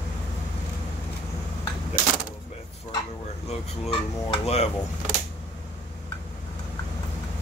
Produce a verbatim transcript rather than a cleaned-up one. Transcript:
Down a little bit further where it looks a little more level.